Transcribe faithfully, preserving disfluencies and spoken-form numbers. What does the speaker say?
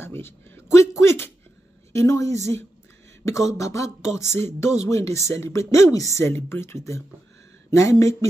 Savage. Quick, quick. E no easy. Because Baba God say those when they celebrate, they will celebrate with them. Now I make me.